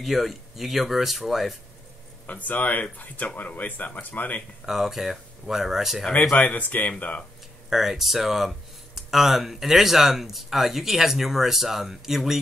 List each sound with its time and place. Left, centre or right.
0.0 s speech: centre
2.2 s speech: left
4.6 s speech: centre
6.3 s speech: left
7.7 s speech: centre